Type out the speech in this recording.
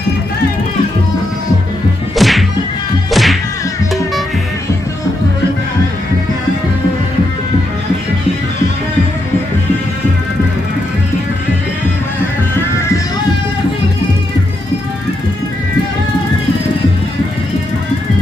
(no speech)